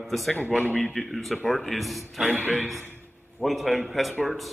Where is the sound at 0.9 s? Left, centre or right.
Centre.